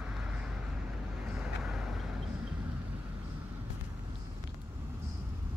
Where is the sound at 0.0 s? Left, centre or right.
Centre.